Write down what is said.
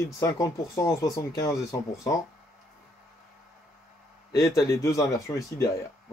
50%, 75 et 100%. Et tu as les deux inversions ici derrière.